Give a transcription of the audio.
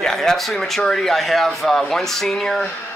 Yeah, absolute maturity. I have one senior.